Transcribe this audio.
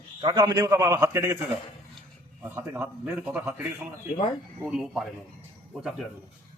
কাকা, আমি নেবো, আমার হাত কেটে গেছে কাকা। আর হাতে হাত মেরে কত হাত কেটে গেছে আমার। ও নো পারে না, ও চাপতে পারবে না।